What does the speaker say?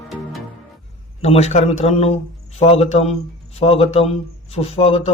नमस्कार मित्रांनो, स्वागतम स्वागतम सुस्वागतम.